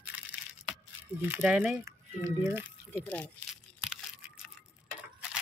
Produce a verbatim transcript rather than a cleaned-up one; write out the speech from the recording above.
दिख रहा है ना ये वीडियो में? दिख रहा है।